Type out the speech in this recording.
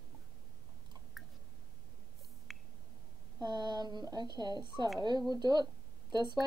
Okay, so we'll do it this way.